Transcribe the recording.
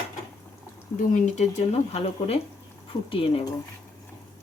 2 মিনিটের জন্য ভালো করে ফুটিয়ে নেব।